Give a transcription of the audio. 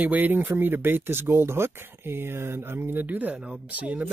Waiting for me to bait this gold hook, and I'm going to do that, and I'll see you in a bit.